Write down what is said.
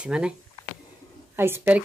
Né? Ah, espero.